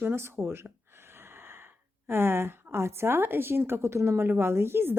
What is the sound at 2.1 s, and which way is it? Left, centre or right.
A woman's voice, right.